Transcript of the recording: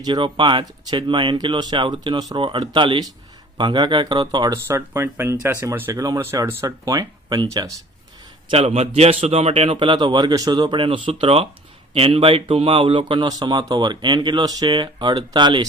05 છેદમાં એન કેટલો છે? આવૃત્તિનો સરવાળો 48. ભાગાકાર કરો તો 68.85 મળશે. કેટલો મળશે? 68.85. ચાલો, મધ્યસ્થ શોધવા માટે એનો પહેલાં તો વર્ગ શોધવો પડે. એનું સૂત્ર એન બાય ટુમાં અવલોકનનો સમાતો વર્ગ. એન કેટલો છે? 48.